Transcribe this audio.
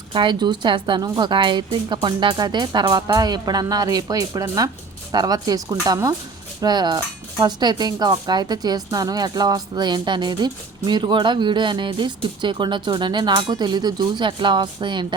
కాయ జ్యూస్ చేస్తాను. ఇంకొక కాయ అయితే ఇంకా పండాకైతే తర్వాత ఎప్పుడన్నా రేపో ఎప్పుడన్నా తర్వాత చేసుకుంటాము. ఫస్ట్ అయితే ఇంకా ఒక కాయ అయితే చేస్తున్నాను. ఎట్లా వస్తుందో ఏంటనేది మీరు కూడా వీడియో అనేది స్కిప్ చేయకుండా చూడండి. నాకు తెలీదు జ్యూస్ ఎట్లా వస్తుంది ఏంటి.